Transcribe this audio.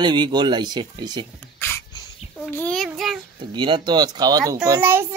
भी गोल ला ऐसे, ऐसे। गिर जा। तो गिरा तो खावा तो ऊपर।